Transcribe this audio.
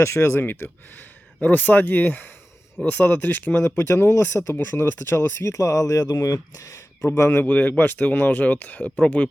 Що я замітив. Розсада трішки в мене потягнулася, тому що не вистачало світла, але я думаю, проблем не буде. Як бачите, вона вже от пробую.